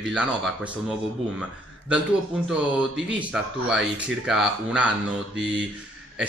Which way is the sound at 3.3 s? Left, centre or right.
Centre.